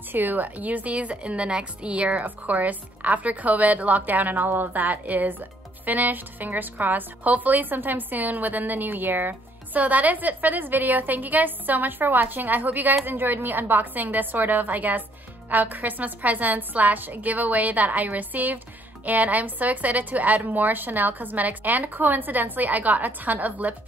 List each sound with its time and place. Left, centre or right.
0.1 s a woman's voice: right